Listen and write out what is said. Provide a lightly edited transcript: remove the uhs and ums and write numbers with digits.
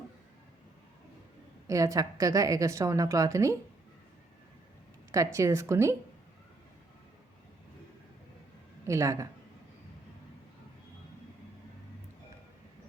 ఇలా చక్కగా ఎగస్ట్రా ఉన్న క్లాత్ని కట్ చేసుకుని ఇలాగా.